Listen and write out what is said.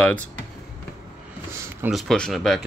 Sides. I'm just pushing it back.